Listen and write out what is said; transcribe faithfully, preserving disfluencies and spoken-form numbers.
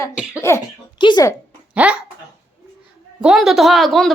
এ কিসে? হ্যাঁ, গন্ধ তো হয়, গন্ধ।